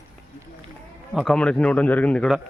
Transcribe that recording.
Accommodation ఇవ్వడం జరిగింది ఇక్కడ.